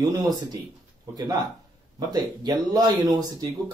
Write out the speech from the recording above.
University, ಓಕೆನಾ? ಮತ್ತೆ ಎಲ್ಲಾ ಯೂನಿವರ್ಸಿಟಿಗೂ.